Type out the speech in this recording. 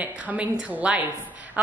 Coming to life.